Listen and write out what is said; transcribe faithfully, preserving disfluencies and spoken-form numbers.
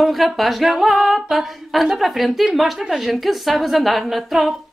Rapaz galopa, anda para a frente e mostra para a gente que sabes andar na tropa.